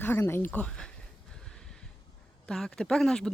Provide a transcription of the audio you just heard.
Гарненько. Так, тепер наш будинок.